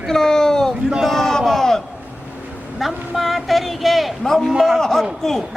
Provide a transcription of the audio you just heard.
ಜಿಂದಾಬಾದ್. ನಮ್ಮ ತೆರಿಗೆ ನಮ್ಮ ಹಕ್ಕು.